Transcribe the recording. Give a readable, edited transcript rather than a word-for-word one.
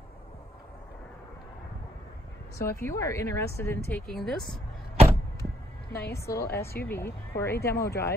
So if you are interested in taking this nice little SUV for a demo drive,